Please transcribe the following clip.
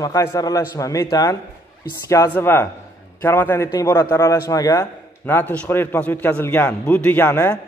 Qaysi aralashma? Metan, is gazi va karbonat angidriddan iborat aralashmaga natriy ishqor eritmasi o'tkazilgan. Bu degani.